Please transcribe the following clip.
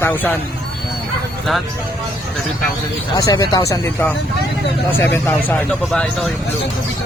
1,000. Lahat, 7,000 isa. Ah, 7,000 din to. Ito, 7,000. Ito babae ito, yung blue.